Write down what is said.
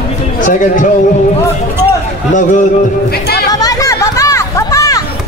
Second throw. No good. Baba na! Baba! Baba!